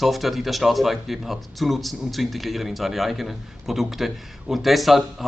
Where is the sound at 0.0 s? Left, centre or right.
Centre.